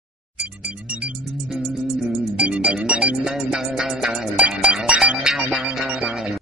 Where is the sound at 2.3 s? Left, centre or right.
Right.